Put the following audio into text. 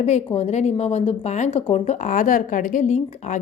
ಬೇಕು ಅಂದರೆ ನಿಮ್ಮ ಒಂದು ಬ್ಯಾಂಕ್ ಅಕೌಂಟು ಆಧಾರ್ ಕಾರ್ಡ್ಗೆ ಲಿಂಕ್.